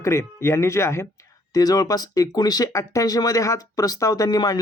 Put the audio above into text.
ठाकरे यांनी जे आहे ते जवळपास 1988मध्ये हा प्रस्ताव त्यांनी मांडला.